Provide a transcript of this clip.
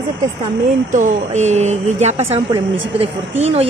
De testamento, ya pasaron por el municipio de Fortín, hoy.